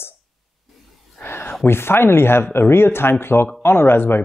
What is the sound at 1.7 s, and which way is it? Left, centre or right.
Speech, left.